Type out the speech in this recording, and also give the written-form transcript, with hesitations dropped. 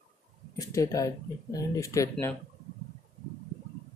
State ID and state name.